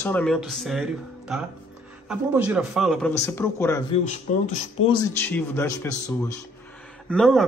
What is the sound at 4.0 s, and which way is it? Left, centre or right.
Speech, centre.